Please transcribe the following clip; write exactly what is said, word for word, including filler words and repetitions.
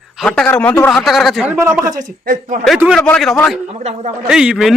হাত টাকার মন্ত্র হাত টাকার কাছে। আরে মাল আমার কাছে আছে। এই তুমি এটা বলা কি দাও, বলা কি? আমাকে দাও, আমাকে দাও, আমাকে দাও। এই।